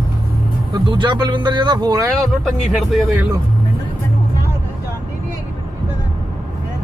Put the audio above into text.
تے دوجا بلوندر جیہدا فون آیا، اوہنوں ٹنگی پھردے آ، دیکھ لو۔ مینوں جاندی نہیں ہیگی، مینوں کی پتہ۔